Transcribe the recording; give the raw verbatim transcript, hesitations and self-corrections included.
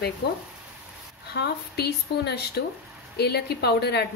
ಬೇಕು. Half tea spoon ಅಷ್ಟು ಏಲಕ್ಕಿ ಪೌಡರ್ ಆ್ಯಡ್.